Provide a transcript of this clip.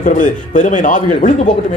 பொழுது பெருமை ஆவிகள் விழுந்து போகட்டும்.